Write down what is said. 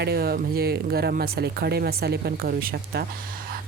म्हणजे गरम मसाले, खडे मसाले पण करू शकता.